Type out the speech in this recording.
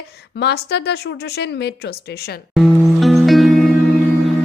Masterda Surya Sen metro station.